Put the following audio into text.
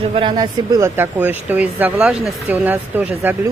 В Варанаси было такое, что из-за влажности у нас тоже